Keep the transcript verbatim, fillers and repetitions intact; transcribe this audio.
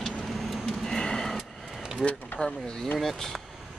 Rear compartment of the unit.